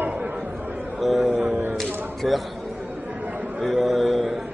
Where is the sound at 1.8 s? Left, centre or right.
Centre.